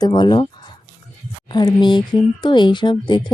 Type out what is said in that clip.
বলো। আর মেয়ে কিন্তু এইসব দেখে।